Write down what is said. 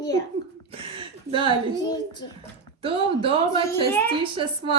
Далі. Хто вдома частіше свариться?